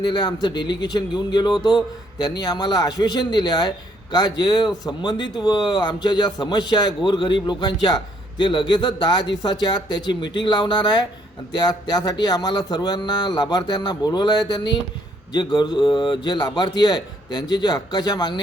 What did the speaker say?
दिले. आमचं डेलिगेशन घेऊन गेलो होतो. त्यांनी आम्हाला आश्वासन दिले आहे का जे संबंधित व आमच्या ज्या समस्या आहे गोरगरीब लोकांच्या, ते लगेचच 10 दिवसाच्या आत त्याची मीटिंग लावणार आहे. आणि त्यासाठी आम्हाला सर्वांना लाभार्थ्यांना बोलवलं आहे त्यांनी. जे लाभार्थी आहे त्यांचे जे हक्काच्या मागण्या.